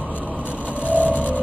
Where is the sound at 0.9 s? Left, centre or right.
Left.